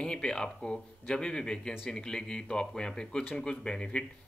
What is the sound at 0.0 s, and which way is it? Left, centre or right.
Speech, centre.